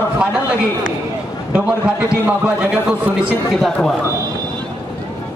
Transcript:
Final लगी डुमर घाटी team अगुआ जगह को सुनिश्चित किया हुआ।